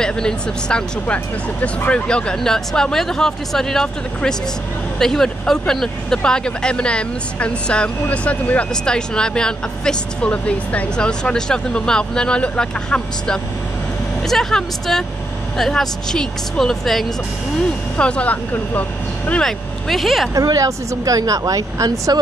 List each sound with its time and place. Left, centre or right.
0.0 s speech: centre
17.9 s speech: centre
19.4 s speech: centre
20.3 s speech: right